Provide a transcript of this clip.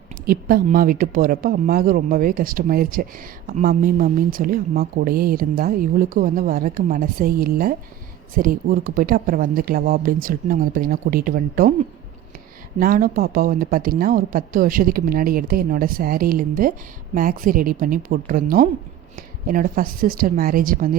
இப்போ அம்மா விட்டு போகிறப்ப அம்மாவுக்கு ரொம்பவே கஷ்டமாயிருச்சு. மம்மி மம்மின்னு சொல்லி அம்மா கூடயே இருந்தா. இவளுக்கும் வந்து வரக்கு மனசே இல்லை. சரி ஊருக்கு போய்ட்டு அப்புறம் வந்துக்கலாவா அப்படின்னு சொல்லிட்டு நாங்கள் வந்து பார்த்திங்கன்னா கூட்டிகிட்டு வந்துட்டோம். நானும் பாப்பாவும் வந்து பார்த்திங்கன்னா ஒரு 10 வருஷத்துக்கு முன்னாடி எடுத்து என்னோடய சாரீலேருந்து மேக்ஸி ரெடி பண்ணி போட்டிருந்தோம். என்னோடய ஃபஸ்ட் சிஸ்டர் மேரேஜுக்கு வந்து.